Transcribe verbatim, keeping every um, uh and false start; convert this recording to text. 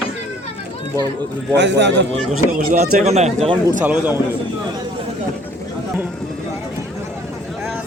বড় বড় বসে বসে। আচ্ছা, এখন না, যখন বুট চালাবো তখন।